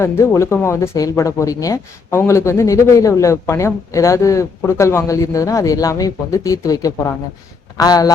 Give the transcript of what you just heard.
வந்து ஒழுக்கமாக வந்து செயல்பட போறீங்க. அவங்களுக்கு வந்து நிலுவையில் உள்ள பணம் ஏதாவது கொடுக்கல் வாங்கல் இருந்ததுன்னா அது எல்லாமே இப்போ வந்து தீர்த்து வைக்க போறாங்க.